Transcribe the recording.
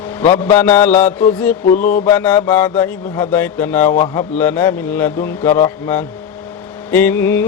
রব্বানা লা তুজিগ কুলুবানা বা'দা ইয হাদাইতানা ওয়া হাব লানা মিন লাদুনকা রাহমাহ।